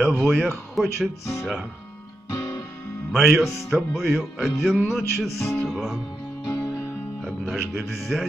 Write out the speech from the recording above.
Того я хочется мое с тобою одиночество однажды взять.